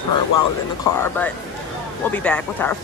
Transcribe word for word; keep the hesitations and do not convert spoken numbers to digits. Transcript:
Her wallet in the car, but we'll be back with our